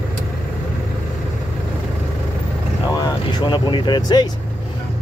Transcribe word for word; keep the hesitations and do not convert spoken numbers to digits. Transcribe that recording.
É uma bichona bonita ali de vocês?